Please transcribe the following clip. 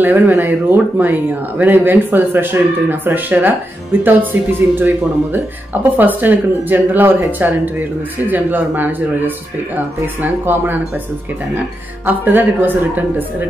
11 when I went for the fresher interview, நான் ஃப்ரெஷராக without CBC interview போனும்போது, அப்போ first எனக்கு ஜென்ரலாக ஒரு ஹெச்ஆர் இன்டர்வியூ இருந்துச்சு. ஜென்ரலாக ஒரு மேனேஜர் ஜஸ்ட் பேசினாங்க, காமனான கொஸ்டின்ஸ் கேட்டாங்க. After that it was written test.